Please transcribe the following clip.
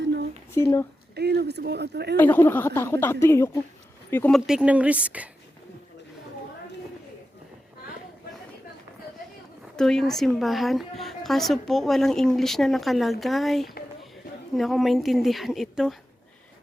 Sino? Ayun, gusto mo. Ay, naku, nakakatakot, ate. Ayoko. Ayoko mag-take ng risk. Ito yung simbahan. Kaso po, walang English na nakalagay. Hindi ako maintindihan ito.